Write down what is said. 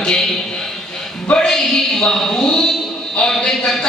के बड़े ही महबूब और।